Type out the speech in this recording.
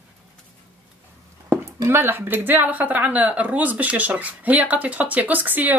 نملح بالكدا على خاطر عندنا الروز باش يشرب. هي قالت لي تحط يا كسكسي.